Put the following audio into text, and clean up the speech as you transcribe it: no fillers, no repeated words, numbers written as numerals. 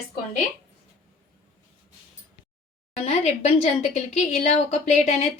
చేసుకోండి. మన రిబ్బన్ జంతికలకి ఇలా ఒక ప్లేట్ అనేది.